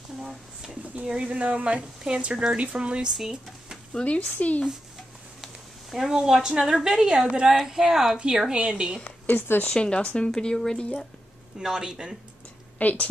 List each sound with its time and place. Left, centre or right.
0.3 s speech: centre
1.0 s a woman's voice: centre
3.1 s speech: centre
4.0 s speech: centre
4.4 s speech: left
5.4 s a sound: centre
6.7 s a woman's voice: centre
8.5 s speech: centre
9.0 s a woman's voice: left
9.7 s speech: centre
11.6 s a woman's voice: centre
12.7 s a woman's voice: left